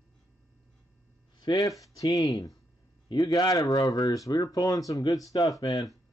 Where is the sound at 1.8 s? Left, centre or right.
Left.